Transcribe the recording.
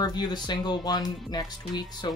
Review the single one next week, so